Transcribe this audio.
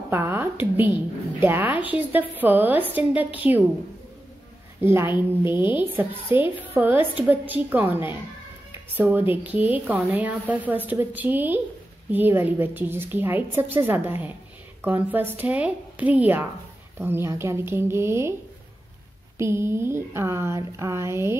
Part B, dash is the first in the queue. Line में सबसे first बच्ची कौन है? सो देखिए कौन है यहाँ पर फर्स्ट बच्ची, ये वाली बच्ची जिसकी हाइट सबसे ज्यादा है। कौन फर्स्ट है? प्रिया। तो हम यहाँ क्या लिखेंगे? PRI।